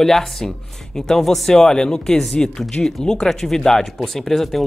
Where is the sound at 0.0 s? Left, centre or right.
Centre.